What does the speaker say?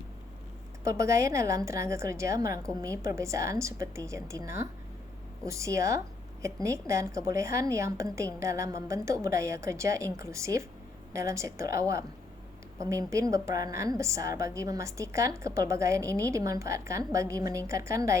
Kepelbagaian dalam tenaga kerja merangkumi perbezaan seperti jantina, usia, etnik dan kebolehan yang penting dalam membentuk budaya kerja inklusif dalam sektor awam. Pemimpin berperanan besar bagi memastikan kepelbagaian ini dimanfaatkan bagi meningkatkan daya.